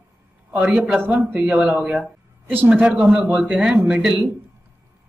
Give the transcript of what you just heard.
और ये +1, तो ये वाला हो गया। इस मेथड को हम लोग बोलते हैं मिडिल।